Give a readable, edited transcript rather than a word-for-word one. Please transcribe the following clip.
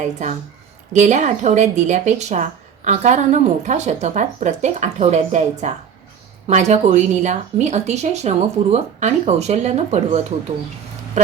गेल्या आठवड्यात दिल्यापेक्षा आकारानं मोठा शतपात प्रत्येक आठवड्यात द्यायचा. माझ्या कोळिणीला मी अतिशय श्रमपूर्वक आणि कौशल्यानं पढवत होतो.